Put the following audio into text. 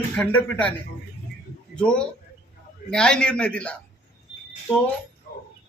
खंडपीठाने जो न्याय निर्णय दिला तो.